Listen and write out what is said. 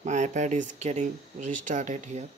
My iPad is getting restarted here.